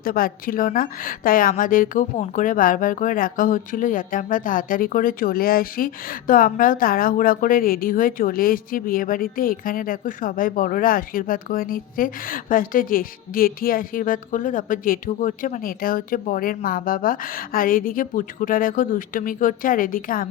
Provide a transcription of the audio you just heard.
পারছিল না, তাই আমাদেরকেও ফোন করে বারবার করে ডাকা হচ্ছিল যাতে আমরা তাড়াতাড়ি করে চলে আসি। তো আমরাও তাড়াহুড়া করে রেডি হয়ে চলে এসেছি বিয়েবাড়িতে। এখানে দেখো সবাই বড়রা আশীর্বাদ করে নিচ্ছে। ফার্স্টে জেঠি আশীর্বাদ করলো, তারপর জেঠু করছে, মানে এটা হচ্ছে বরের মা বাবা। আর এদিকে পুচকুটা দেখো দুষ্টুমি করছে, আর এদিকে আমি।